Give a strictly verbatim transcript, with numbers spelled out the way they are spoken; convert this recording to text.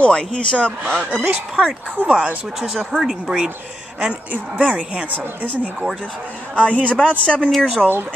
Boy, he's uh, uh, at least part Kuvasz, which is a herding breed, and he's very handsome. Isn't he gorgeous? Uh, he's about seven years old.